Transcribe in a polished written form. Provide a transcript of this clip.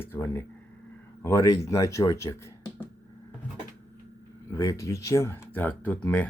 Вони. Горить значочок. Виключив. Так, тут ми.